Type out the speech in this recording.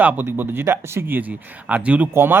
আপতিক বদ্ধ, যেটা শিখিয়েছি। আর যেহেতু কমা।